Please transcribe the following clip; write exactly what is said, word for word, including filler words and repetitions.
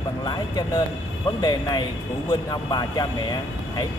Bằng lái. Cho nên vấn đề này phụ huynh, ông bà cha mẹ hãy.